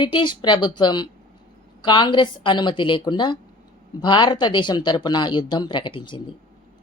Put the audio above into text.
British ప్రభుత్వం కాంగ్రెస్ అనుమతి లేకుండా భారతదేశం తరపున యుద్ధం ప్రకటించింది.